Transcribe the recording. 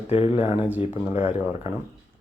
7-ലാണ് jeep എന്നുള്ള കാര്യം ഓർക്കണം.